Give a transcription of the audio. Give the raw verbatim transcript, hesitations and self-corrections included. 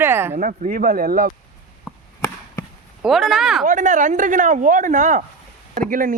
என்ன ஃப்ரீ பால் எல்லாம். ஓடுனா. ஓடுனா, ரன் இருக்குண்ணா, ஓடுனா. இருக்குல்ல நீ.